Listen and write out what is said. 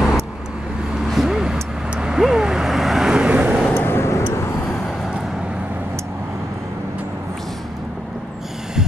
(no speech)